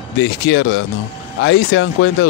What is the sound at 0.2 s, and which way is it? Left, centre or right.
Speech, left.